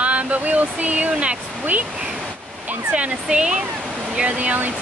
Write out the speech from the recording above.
But we will see you next week in Tennessee, because you're the only